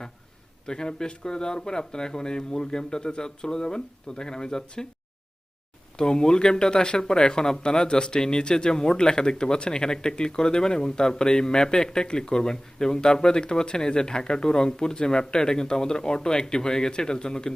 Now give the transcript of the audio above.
তো এখানে পেস্ট করে দেওয়ার পরে আপনারা এখন এই মূল গেমটাতে চলে যাবেন। তো দেখেন আমি যাচ্ছি। তো মূল গেমটাতে আসার পরে এখন আপনারা জাস্ট এই নিচে যে মোড লেখা দেখতে পাচ্ছেন এখানে একটা ক্লিক করে দেবেন এবং তারপরে এই ম্যাপে একটা ক্লিক করবেন এবং তারপরে দেখতে পাচ্ছেন এই যে ঢাকা টু রংপুর যে ম্যাপটা, এটা কিন্তু আমাদের অটো অ্যাক্টিভ হয়ে গেছে। এটার জন্য কিন্তু